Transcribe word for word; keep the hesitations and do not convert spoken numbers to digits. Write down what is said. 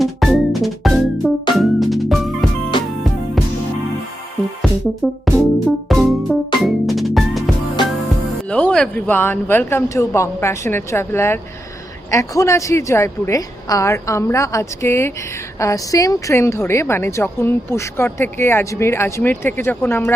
Hello everyone, welcome to Bong Passionate Traveller. এখন আছি জয়পুরে, আর আমরা আজকে সেম ট্রেন ধরে, মানে যখন পুষ্কর থেকে আজমির, আজমির থেকে যখন আমরা।